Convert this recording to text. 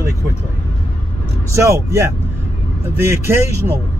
Quickly. So yeah, the occasional